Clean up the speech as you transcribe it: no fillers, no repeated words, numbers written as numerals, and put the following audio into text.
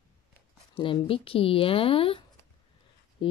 Nambiki ya.